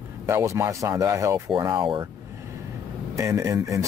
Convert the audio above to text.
That was my sign that I held for an hour. And